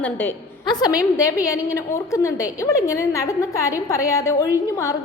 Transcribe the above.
ആ സമയം ദേവയാനി ഇങ്ങനെ ഓർക്കുന്നുണ്ട്, ഇവളിങ്ങനെ നടന്ന കാര്യം പറയാതെ ഒഴിഞ്ഞു മാറുക.